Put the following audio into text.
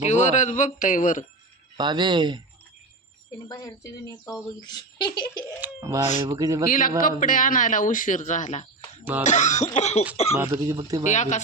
ती वरच बघतय वर. बाबे. त्याने बाहेरची दुनिया का बघितली. बाबे बघ किती बघते. हिला कपडे आणायला उशीर झाला. बाबे, बाबे किती बघते बाबे. एका.